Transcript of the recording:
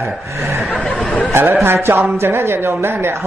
ឥឡូវថាចំអញ្ចឹងញាតិញោមណាអ្នក។